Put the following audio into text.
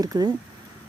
இருக்குது.